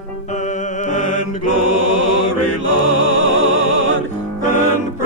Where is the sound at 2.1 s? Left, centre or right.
Right.